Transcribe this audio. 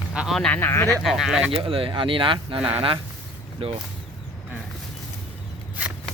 เอาหนาๆ ไม่ได้ออกแรงเยอะเลยอันนี้นะหนาๆนะ ดู อ่า